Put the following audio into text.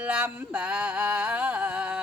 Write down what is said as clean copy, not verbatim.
Lambang.